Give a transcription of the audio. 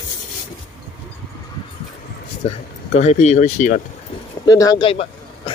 ก็ให้พี่เขาไปฉี่ก่อน เดินทางไกลมา